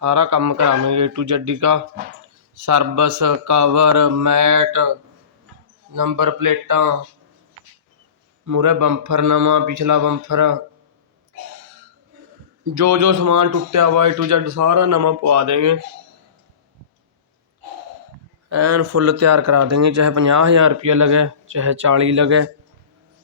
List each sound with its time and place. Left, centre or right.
0.0 s speech: right
8.4 s speech: right
12.6 s speech: right
18.4 s speech: right